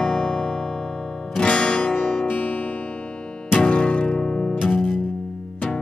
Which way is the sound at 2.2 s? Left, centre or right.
Left.